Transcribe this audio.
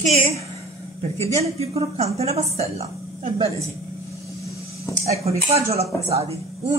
Perché viene più croccante la pastella. Ebbene sì. Eccoli qua, già l'ho pesati.